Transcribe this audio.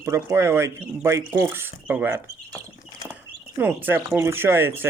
Пропаювати Байкокс Вет. Ну, це виходить.